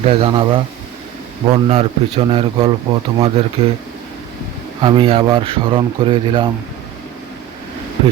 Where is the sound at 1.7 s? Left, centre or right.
Right.